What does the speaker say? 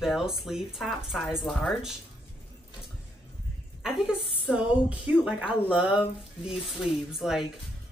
Bell sleeve top, size large. I think it's so cute. Like, I love these sleeves. Like,